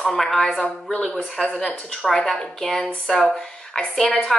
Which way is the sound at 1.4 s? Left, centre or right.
Centre.